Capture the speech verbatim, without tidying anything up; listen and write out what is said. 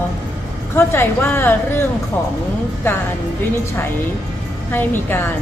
เข้าใจว่าเรื่องของการวินิจฉัย ให้มีการ